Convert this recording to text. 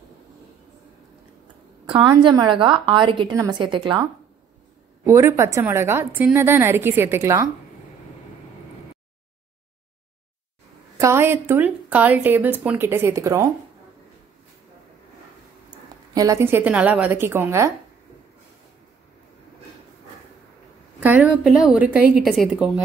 காஞ்ச மிளகா 6 கிட்ட நம்ம சேர்த்துக்கலாம். ஒரு பச்சை மிளகா சின்னதாக நறுக்கி சேர்த்துக்கலாம். காயத்தூள் 1/4 டேபிள் ஸ்பூன் கிட்ட சேர்த்துக்கிறோம். எல்லாத்தையும் சேர்த்து நல்லா வதக்கிக்கோங்க. கருவேப்பிலை ஒரு கை கிட்ட சேர்த்துக்கோங்க.